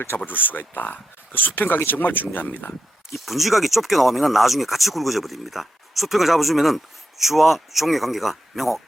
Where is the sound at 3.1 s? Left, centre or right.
Centre.